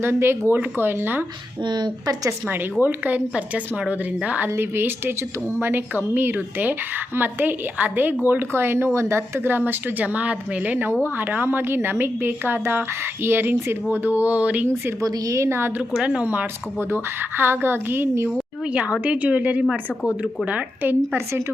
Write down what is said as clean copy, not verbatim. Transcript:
ಒಂದೊಂದೇ gold ಕಾಯಿನ್ನ purchase ಮಾಡಿ. Gold coin purchase ಮಾಡೋದ್ರಿಂದ ಅಲ್ಲಿ ವೇಸ್ಟೇಜು ತುಂಬಾ ಕಮ್ಮಿ ಇರುತ್ತೆ. ಮತ್ತು ಅದೇ ಗೋಲ್ಡ್ ಕಾಯಿನು ಒಂದು 10 ಗ್ರಾಮಷ್ಟು ಜಮಾ ಆದಮೇಲೆ ನಾವು ಆರಾಮಾಗಿ ನಮಗೆ ಬೇಕಾದ ಇಯರಿಂಗ್ಸ್ ಇರ್ಬೋದು, ರಿಂಗ್ಸ್ ಇರ್ಬೋದು, ಏನಾದರೂ ಕೂಡ ನಾವು ಮಾಡಿಸ್ಕೋಬೋದು. ಹಾಗಾಗಿ ನೀವು ಯಾವುದೇ ಜ್ಯುವೆಲರಿ ಮಾಡ್ಸೋಕೆ ಹೋದರೂ ಕೂಡ 10%.